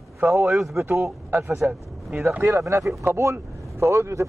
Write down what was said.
فهو يثبت الفساد، إذا قيل بنفي القبول فهو يثبت.